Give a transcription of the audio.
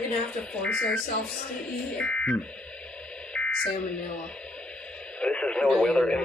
Gonna have to force ourselves to eat. Salmonella. This is NOAA weather.